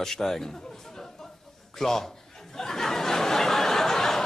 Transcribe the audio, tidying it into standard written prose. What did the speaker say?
Steigen. Klar.